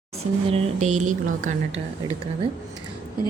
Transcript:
ഇന്നൊരു ഡെയിലി വ്ളോഗാണ് കേട്ടോ എടുക്കുന്നത്.